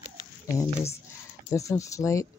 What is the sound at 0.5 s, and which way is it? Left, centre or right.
Speech, centre.